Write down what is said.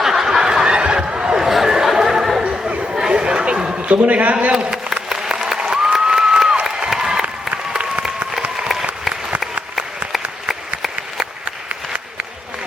ตบมือหน่อยครับเร็ว